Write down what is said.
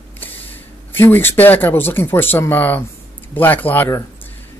A few weeks back, I was looking for some black lager.